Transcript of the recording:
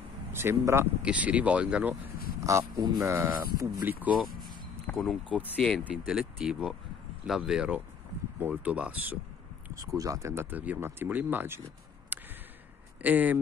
Sembra che si rivolgano a un pubblico con un quoziente intellettivo davvero molto basso. Scusate, è andata via un attimo l'immagine.